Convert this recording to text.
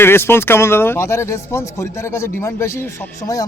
Response কেমন দাদা ভাই? বাজারে রেসপন্স, খরিদ্দারের কাছে ডিমান্ড বেশি সবসময়।